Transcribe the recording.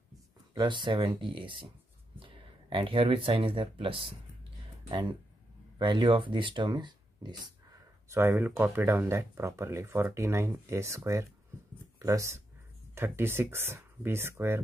Plus 70ac, and here which sign is there? Plus, and value of this term is this. So I will copy down that properly. 49a square plus 36b square.